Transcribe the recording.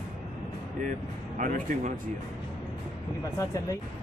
ये हार्वेस्टिंग होना चाहिए। क्योंकि बरसात चल रही।